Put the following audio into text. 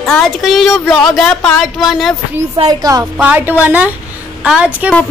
आज का ये जो व्लॉग है पार्ट 1 है, फ्री फायर का पार्ट 1 है। आज के।